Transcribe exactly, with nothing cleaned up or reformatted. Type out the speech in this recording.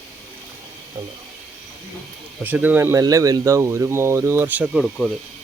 കണ്ടോ? പക്ഷെ ഇത് മെല്ലെ വലുതാവും. ഒരു മോ- ഒരു വർഷമൊക്കെ എടുക്കും അത്.